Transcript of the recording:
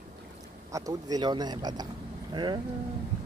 А тут зеленая вода.